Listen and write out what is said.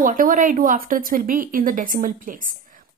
Whatever I do after this will be in the decimal place.